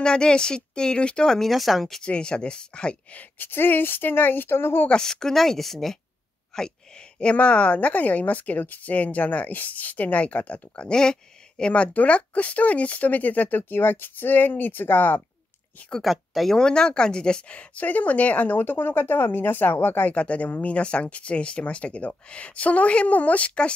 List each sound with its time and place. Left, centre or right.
0.0 s speech: centre
2.0 s speech: left
3.2 s speech: left
4.8 s speech: centre
7.2 s speech: left
10.9 s speech: centre; by 15.2 s left
16.0 s speech: centre
16.5 s speech: centre; by 20.1 s left
20.1 s speech: left